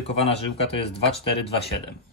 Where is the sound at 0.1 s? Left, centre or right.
Centre.